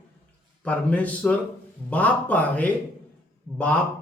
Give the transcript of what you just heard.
परमेश्वर बाप आहे, बाप.